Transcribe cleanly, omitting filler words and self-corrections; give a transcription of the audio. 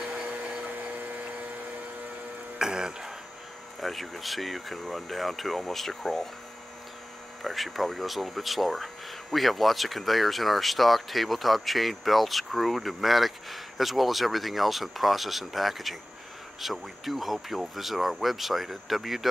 And as you can see, you can run down to almost a crawl. Actually, probably goes a little bit slower. We have lots of conveyors in our stock: tabletop, chain, belt, screw, pneumatic, as well as everything else in process and packaging. So we do hope you'll visit our website at